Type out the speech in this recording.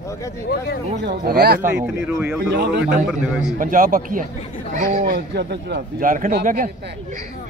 हो गया। इतनी रो है उधर रो टप्पर देवेगी। पंजाब बाकी है, वो ज्यादा चढ़ा। झारखंड हो गया क्या?